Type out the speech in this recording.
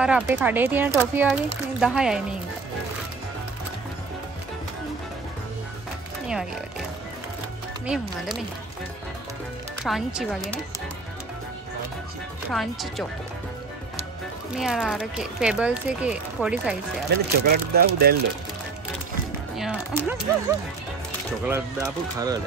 අර අපේ කඩේ තියෙන ටොෆි වගේ මේ 10යි මේක. මේ වගේ ඒවා තියෙනවා. මේ මොනවද මේ? ක්‍රන්චි වගේනේ. ක්‍රන්චි චොකෝ. මේ අර අරකේ පෙබල්ස් එකේ පොඩි සයිස් එකක්. මෙන්න චොකලට් දාපු දැල්ලෝ. යා. චොකලට් දාපු කරල.